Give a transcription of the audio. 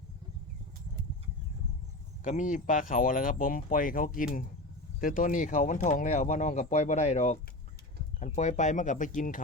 ก็มีปลาเขาแหละครับผมปล่อยเขากิน แต่ตัวนี้เขามันท้องแล้วบ่น้องก็ปล่อยบ่ได้ดอก คันปล่อยไปมันก็ไปกินเขา